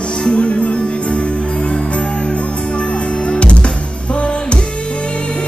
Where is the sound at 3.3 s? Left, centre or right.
Left.